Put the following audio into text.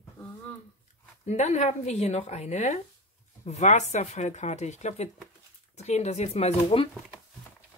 Und dann haben wir hier noch eine Wasserfallkarte. Ich glaube, wir drehen das jetzt mal so rum.